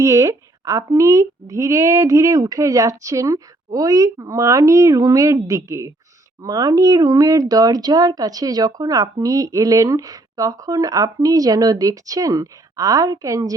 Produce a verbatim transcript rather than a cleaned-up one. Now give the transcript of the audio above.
দিয়ে আপনি ধীরে ধীরে উঠে যাচ্ছেন ওই মানি রুমের দিকে। মানি রুমের দরজার কাছে যখন আপনি এলেন, তখন আপনি যেন দেখছেন আর।